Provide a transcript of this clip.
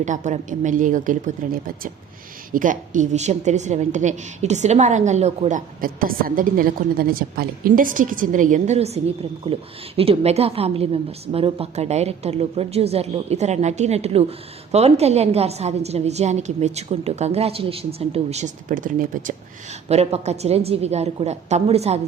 పిఠాపురం ఎమ్మెల్యేగా గెలుపొందిన నేపథ్యం. ఇక ఈ విషయం తెలిసిన వెంటనే ఇటు సినిమా రంగంలో కూడా పెద్ద సందడి నెలకొన్నదనే చెప్పాలి. ఇండస్ట్రీకి చెందిన ఎందరో సినీ ప్రముఖులు, ఇటు mega family members, మరోపక్క డైరెక్టర్లు, ప్రొడ్యూసర్లు, ఇతర నటీనటులు పవన్ కళ్యాణ్ గారు సాధించిన విజయానికి మెచ్చుకుంటూ కంగ్రాచులేషన్స్ అంటూ విషెస్ పెడుతున్న నేపథ్యం. మరోపక్క చిరంజీవి గారు కూడా తమ్ముడు సాధించిన